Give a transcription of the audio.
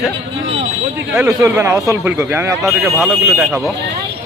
এগুলো চলবে না, অসল ফুলকপি। আমি আপনাদেরকে ভালোগুলো দেখাবো।